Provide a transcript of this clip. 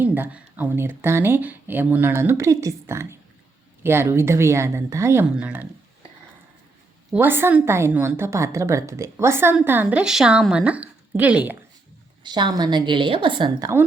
ಅವನಿರ್ತಾನೆ, ಯಮುನಳನ್ನು ಪ್ರೀತಿಸ್ತಾನೆ. ಯಾರು? ವಿಧವೆಯಾದಂತಹ ಯಮುನಳನ್ನು. ವಸಂತ ಎನ್ನುವಂಥ ಪಾತ್ರ ಬರ್ತದೆ. ವಸಂತ ಅಂದರೆ ಶ್ಯಾಮನ ಗೆಳೆಯ, ಶ್ಯಾಮನ ಗೆಳೆಯ ವಸಂತ. ಅವನು.